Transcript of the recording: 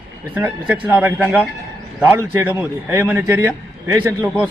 విచక్షణారహితంగా దాడులు చేయడము ఇది హేయమైన చర్య. పేషెంట్ల కోసం.